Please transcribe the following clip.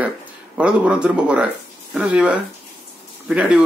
வலதுபுறம் திரும்ப போற, என்ன செய்வ? பின்னாடி.